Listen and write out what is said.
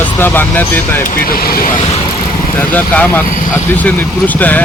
रस्ता बांधण्यात येत आहे PWD मार्फत, त्याचं काम अतिशय निकृष्ट आहे.